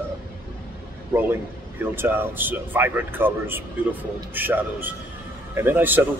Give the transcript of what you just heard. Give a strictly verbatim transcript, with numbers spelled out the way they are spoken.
Rolling hill towns, uh, vibrant colors, beautiful shadows. And then I settled.